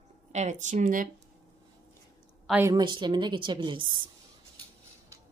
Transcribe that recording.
Evet, şimdi ayırma işlemine geçebiliriz.